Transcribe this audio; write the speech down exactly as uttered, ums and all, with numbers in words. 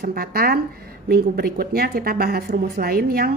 Kesempatan minggu berikutnya kita bahas rumus lain yang